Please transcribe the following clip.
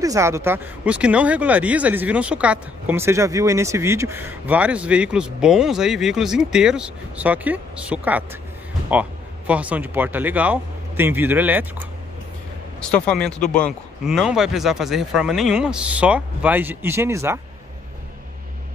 Tá? Os que não regularizam, eles viram sucata. Como você já viu aí nesse vídeo, vários veículos bons aí, veículos inteiros, só que sucata. Ó, forração de porta legal, tem vidro elétrico. Estofamento do banco não vai precisar fazer reforma nenhuma, só vai higienizar.